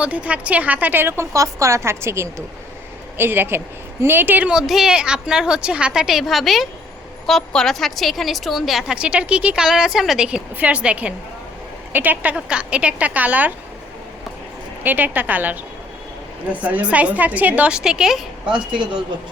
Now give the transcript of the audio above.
মধ্যে থাকছে, হাতাটা এরকম কফ করা থাকছে কিন্তু। এই যে দেখেন, নেটের মধ্যে আপনার হচ্ছে হাতাটা এভাবে কপ করা থাকছে, এখানে স্টোন দেওয়া থাকছে। এটার কি কি কালার আছে আমরা দেখি। ফার্স্ট দেখেন, এটা একটা কালার, এটা একটা কালার। সাইজ থাকছে 10 থেকে 5 থেকে 10 বছর।